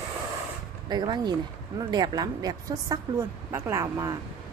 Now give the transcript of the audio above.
Đây các bác nhìn này, nó đẹp lắm, đẹp xuất sắc luôn. Bác nào mà